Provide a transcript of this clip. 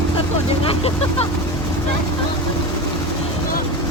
สะกดยังไง